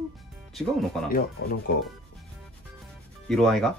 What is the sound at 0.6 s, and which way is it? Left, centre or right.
Speech, centre.